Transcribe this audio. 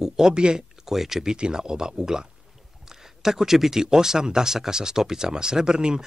U obje koje će biti na oba ugla. Tako će biti 8 dasaka sa stopicama srebrnim.